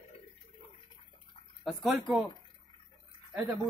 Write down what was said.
Поскольку это будет.